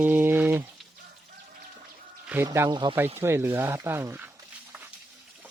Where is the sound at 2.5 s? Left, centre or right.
Right.